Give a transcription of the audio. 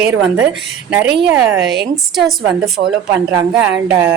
பேர் வந்து நிறைய யங்ஸ்டர்ஸ் வந்து ஃபாலோ பண்ணுறாங்க. அண்ட்